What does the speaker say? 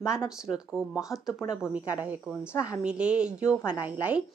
मानव स्रोतको महत्त्वपूर्ण भूमिका रहेको हुन्छ। हामीले यो भनाइलाई।